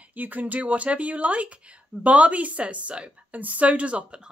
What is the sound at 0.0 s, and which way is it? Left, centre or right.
Speech, right.